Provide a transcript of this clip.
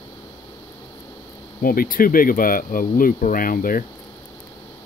Won't be too big of a loop around there.